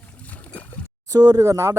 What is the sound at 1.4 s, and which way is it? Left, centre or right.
Speech, right.